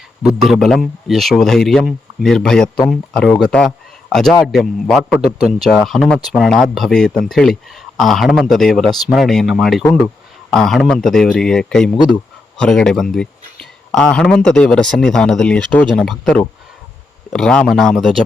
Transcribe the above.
ಬುದ್ಧಿರ್ಬಲಂ ಯಶೋಧೈರ್ಯಂ ನಿರ್ಭಯತ್ವಂ ಅರೋಗತ ಅಜಾಡ್ಯಂ ವಾಕ್ಪಟುತ್ವಂಚ ಹನುಮತ್ ಸ್ಮರಣಾತ್ ಭವೇತ್ ಅಂಥೇಳಿ ಆ ಹನುಮಂತ ದೇವರ ಸ್ಮರಣೆಯನ್ನು ಮಾಡಿಕೊಂಡು ಆ ಹನುಮಂತ ದೇವರಿಗೆ ಕೈ ಮುಗಿದು ಹೊರಗಡೆ ಬಂದ್ವಿ. ಆ ಹನುಮಂತ ದೇವರ ಸನ್ನಿಧಾನದಲ್ಲಿ ಎಷ್ಟೋ ಜನ ಭಕ್ತರು ರಾಮನಾಮದ ಜಪ.